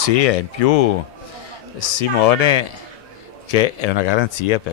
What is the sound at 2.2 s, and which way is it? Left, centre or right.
Speech, left.